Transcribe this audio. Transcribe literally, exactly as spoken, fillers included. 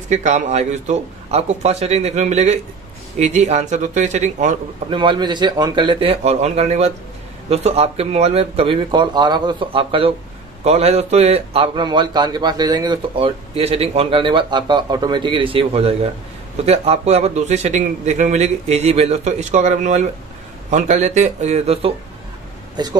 इसके काम आएगा। दोस्तों आपको फर्स्ट सेटिंग देखने को मिलेगी इजी आंसर। दोस्तों ये सेटिंग ऑन अपने मोबाइल में जैसे ऑन कर लेते हैं और ऑन करने के बाद दोस्तों आपके मोबाइल में कभी भी कॉल आ रहा होगा दोस्तों आपका जो कॉल है दोस्तों ये आप अपना मोबाइल कान के पास ले जाएंगे दोस्तों और ये सेटिंग ऑन करने के बाद आपका ऑटोमेटिकली रिसीव हो जाएगा। तो आपको यहाँ पर दूसरी सेटिंग देखने को मिलेगी इजी बेल। दोस्तों इसको अगर अपने मोबाइल में ऑन कर लेते हैं दोस्तों इसको।